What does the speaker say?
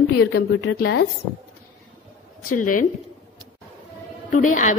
To your computer class. Children, today I